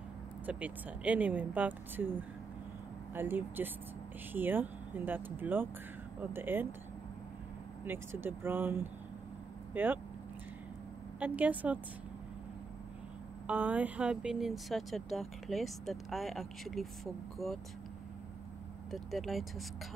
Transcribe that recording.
It's a bit sad. Anyway, back to, I live just here in that block on the end, next to the brown. Yep. And guess what? I have been in such a dark place that I actually forgot that the light has come.